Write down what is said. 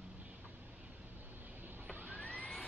(no speech)